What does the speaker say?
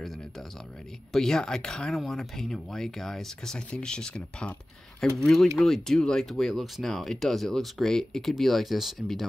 Than it does already. But yeah, I kind of want to paint it white, guys, because I think it's just going to pop. I really, really do like the way it looks now. It does. It looks great. It could be like this and be done.